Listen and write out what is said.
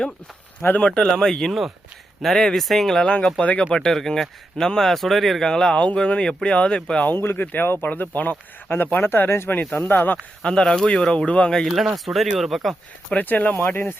அது மட்டும் இல்லாமல் இன்னும் நிறைய விஷயங்களெல்லாம் அங்கே புதைக்கப்பட்டு இருக்குங்க. நம்ம சுடரி இருக்காங்களா, அவங்க வந்து எப்படியாவது இப்போ அவங்களுக்கு தேவைப்படுறது பணம். அந்த பணத்தை அரேஞ்ச் பண்ணி தந்தாதான் அந்த ரகு இவரை விடுவாங்க. இல்லைன்னா சுடரி ஒரு பக்கம் பிரச்சனைலாம் மாட்டின்னு.